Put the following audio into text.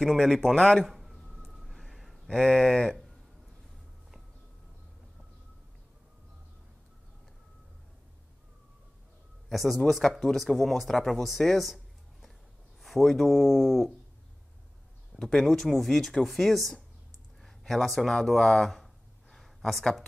Aqui no meliponário. Essas duas capturas que eu vou mostrar para vocês foi do penúltimo vídeo que eu fiz relacionado às